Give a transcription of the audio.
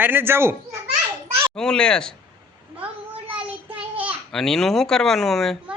બહાર નથી જવું. શું લેસ? અને એનું શું કરવાનું અમે?